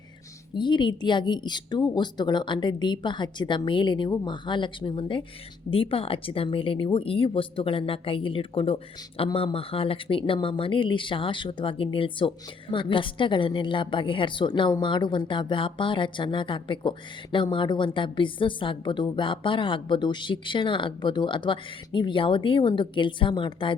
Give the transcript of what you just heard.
ಈ ರೀತಿಯಾಗಿ ಇಷ್ಟೂ ವಸ್ತುಗಳು ಅಂದರೆ ದೀಪ ಹಚ್ಚಿದ ಮೇಲೆ ನೀವು ಮಹಾಲಕ್ಷ್ಮಿ ಮುಂದೆ ದೀಪ ಹಚ್ಚಿದ ಮೇಲೆ ನೀವು ಈ ವಸ್ತುಗಳನ್ನು ಕೈಯಲ್ಲಿಟ್ಕೊಂಡು, ಅಮ್ಮ ಮಹಾಲಕ್ಷ್ಮಿ, ನಮ್ಮ ಮನೆಯಲ್ಲಿ ಶಾಶ್ವತವಾಗಿ ನಿಲ್ಲಿಸು, ನಮ್ಮ ಕಷ್ಟಗಳನ್ನೆಲ್ಲ ಬಗೆಹರಿಸು, ನಾವು ಮಾಡುವಂಥ ವ್ಯಾಪಾರ ಚೆನ್ನಾಗಾಗಬೇಕು, ನಾವು ಮಾಡುವಂಥ ಬಿಸ್ನೆಸ್ ಆಗ್ಬೋದು, ವ್ಯಾಪಾರ ಆಗ್ಬೋದು, ಶಿಕ್ಷಣ ಆಗ್ಬೋದು, ಅಥವಾ ನೀವು ಯಾವುದೇ ಒಂದು ಕೆಲಸ ಮಾಡ್ತಾ.